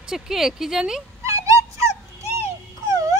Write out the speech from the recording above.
কে কি জানি।